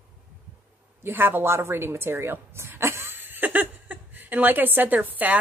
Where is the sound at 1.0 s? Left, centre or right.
Right.